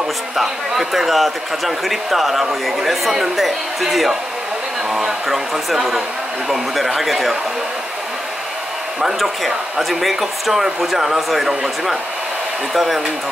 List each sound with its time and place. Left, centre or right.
0.4 s speech: centre
9.5 s speech: centre